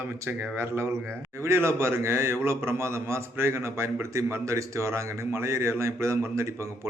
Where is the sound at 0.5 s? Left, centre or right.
Right.